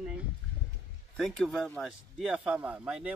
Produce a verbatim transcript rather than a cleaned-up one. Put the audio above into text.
Thank you very much. Dear farmer, my name